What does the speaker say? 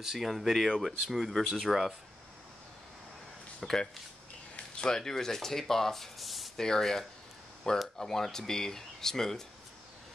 See on the video, but smooth versus rough. Okay. So what I do is I tape off the area where I want it to be smooth.